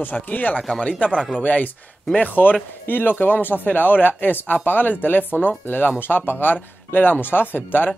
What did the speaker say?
Aquí a la camarita para que lo veáis mejor, y lo que vamos a hacer ahora es apagar el teléfono, le damos a apagar, le damos a aceptar.